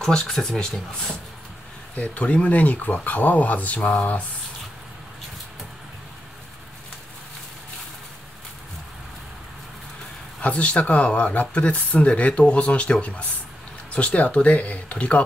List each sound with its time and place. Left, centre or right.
0.0 s speech: centre
2.0 s speech: left
10.4 s speech: left